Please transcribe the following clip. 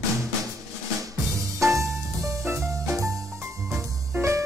(no speech)